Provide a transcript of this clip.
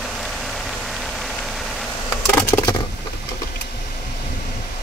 (no speech)